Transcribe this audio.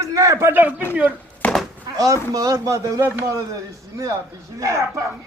Biz ne yapacağız bilmiyorum. Atma atma, devlet malıdır. İşini yap, işini Ne yap. yapalım?